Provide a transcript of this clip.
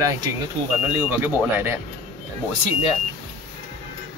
Hành trình nó thu và nó lưu vào cái bộ này đấy ạ, bộ xịn đấy ạ.